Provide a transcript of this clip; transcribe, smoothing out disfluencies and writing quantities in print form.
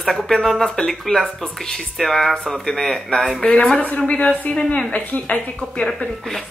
Está copiando unas películas, pues qué chiste va, eso no tiene nada de imaginación. Deberíamos hacer un video así, Daniel. Hay que copiar películas.